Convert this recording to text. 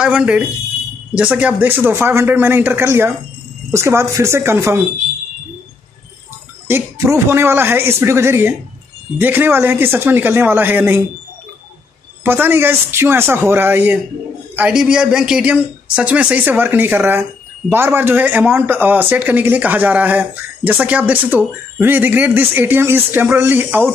500, जैसा कि आप देख सकते हो 500 मैंने इंटर कर लिया। उसके बाद फिर से कंफर्म। एक प्रूफ होने वाला है इस वीडियो के जरिए, देखने वाले हैं कि सच में निकलने वाला है या नहीं। पता नहीं गाइस क्यों ऐसा हो रहा है। ये IDBI bank ATM सच में सही से वर्क नहीं कर रहा है। बार बार जो है अमाउंट सेट करने के लिए कहा जा रहा है। जैसा कि आप देख सकते हो, we regret this ATM is temporarily out।